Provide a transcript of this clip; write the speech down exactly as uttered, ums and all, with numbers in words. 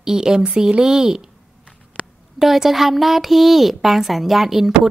EM Series โดยจะทำหน้าที่แปลงสัญญาณ Input.